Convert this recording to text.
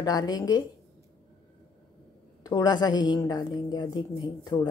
डालेंगे, थोड़ा सा ही हींग डालेंगे, अधिक नहीं, थोड़ा।